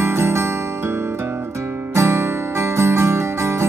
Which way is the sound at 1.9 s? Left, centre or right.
Right.